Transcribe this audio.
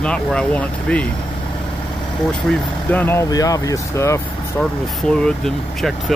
Not where I want it to be. Of course, we've done all the obvious stuff. Started with fluid, then checked.